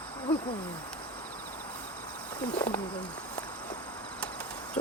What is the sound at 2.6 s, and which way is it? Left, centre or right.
Speech, left.